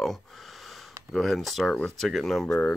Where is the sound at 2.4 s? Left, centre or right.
Left.